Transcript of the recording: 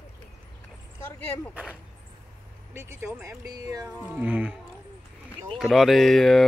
Đi cái chỗ mà em đi. Cái đó đi.